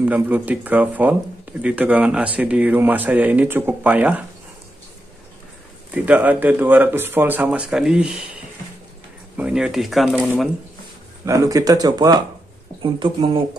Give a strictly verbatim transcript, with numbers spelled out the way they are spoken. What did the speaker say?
sembilan puluh tiga volt. Jadi tegangan A C di rumah saya ini cukup payah. Tidak ada dua ratus volt sama sekali. Menyedihkan teman-teman. Lalu kita coba untuk mengukur.